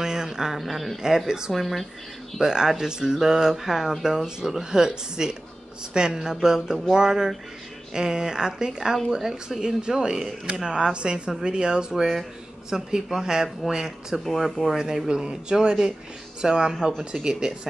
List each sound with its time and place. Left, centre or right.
0.0 s a sound: centre
0.6 s speech: centre
1.0 s speech: centre
1.5 s speech: centre
2.4 s speech: centre
11.9 s speech: centre
15.0 s speech: right